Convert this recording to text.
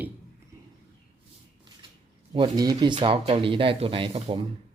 งวดนี้พี่สาวเกาหลีได้ตัวไหนครับผม